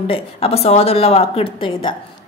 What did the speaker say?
അപ്പോൾ സോദുള്ള വാക്ക് എടുത്ത് എഴുതാം.